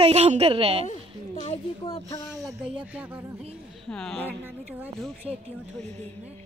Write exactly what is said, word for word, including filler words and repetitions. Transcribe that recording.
काम कर रहे हैं। ताई जी को अब थकान लग गई है, क्या करूँ फिर? हाँ। बैठना भी तो है, धूप सेकती हूँ थोड़ी देर में।